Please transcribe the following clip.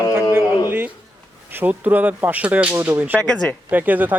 থাকবে অনলি 70,500 টাকা করে দেবো প্যাকেজে। প্যাকেজে।